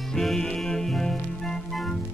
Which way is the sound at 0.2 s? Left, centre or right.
Centre.